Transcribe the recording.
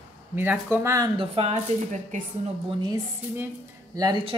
Mi raccomando, fateli perché sono buonissimi. La ricetta.